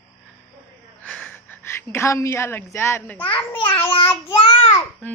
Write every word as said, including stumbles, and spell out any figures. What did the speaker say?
गामिया लाक्जार। गामिया लाक्जार।